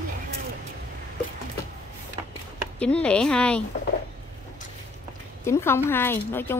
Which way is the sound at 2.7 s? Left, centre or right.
Centre.